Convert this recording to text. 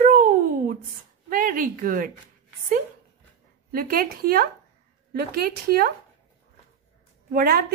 Fruits. Very good. See? Look at here. Look at here. What are